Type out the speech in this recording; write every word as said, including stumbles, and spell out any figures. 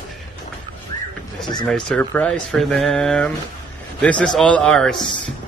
This is my surprise for them. This is all ours.